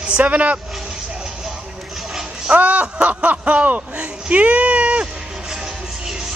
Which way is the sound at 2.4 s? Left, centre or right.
Right.